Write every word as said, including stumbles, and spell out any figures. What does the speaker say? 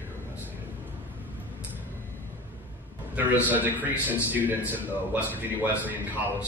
Wesleyan. There is a decrease in students in the West Virginia Wesleyan College.